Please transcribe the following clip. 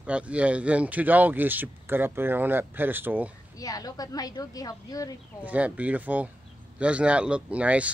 Yeah, then two doggies got up there on that pedestal. Yeah, look at my doggy, how beautiful. Isn't that beautiful? Doesn't that look nice?